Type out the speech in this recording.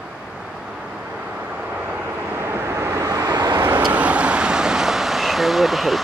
Sure would hate